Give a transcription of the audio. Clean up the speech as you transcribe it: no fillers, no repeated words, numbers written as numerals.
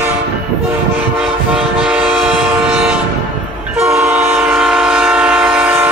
(no speech)